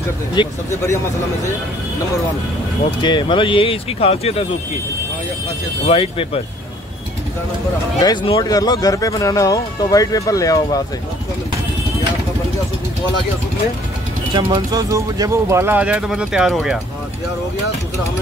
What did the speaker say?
ये सबसे बढ़िया मसाला में से नंबर 1। ओके, मतलब ये इसकी खासियत है सूप की। हाँ, ये खासियत है। White pepper. Guys note कर लो, घर पे बनाना हो तो वाइट पेपर ले आओ वहाँ से। ये आपका बन गया सूप, उबाल आ गया सूप में। अच्छा, मंसो सूप जब उबाला आ जाए तो मतलब तैयार हो गया। हाँ, तैयार हो गया। दूसरा।